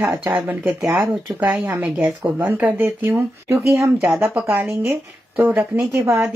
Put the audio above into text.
अचार बनके तैयार हो चुका है। यहाँ मैं गैस को बंद कर देती हूँ, क्योंकि हम ज्यादा पका लेंगे तो रखने के बाद।